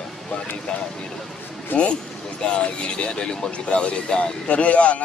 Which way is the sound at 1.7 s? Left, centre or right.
Left.